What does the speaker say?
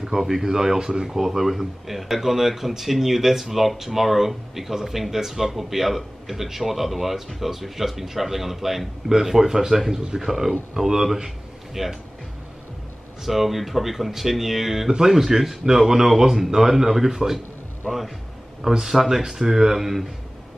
The coffee because I also didn't qualify with him. Yeah. I'm gonna continue this vlog tomorrow because I think this vlog will be a bit short otherwise because we've just been traveling on the plane. But 45 seconds once we cut out all the rubbish. Yeah. So we'll probably continue. The plane was good. No, well, no, it wasn't. No, I didn't have a good flight. Why? I was sat next to.